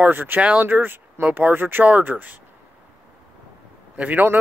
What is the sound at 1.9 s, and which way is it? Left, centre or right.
Speech, right.